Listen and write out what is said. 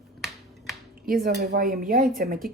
І заливаємо яйцями.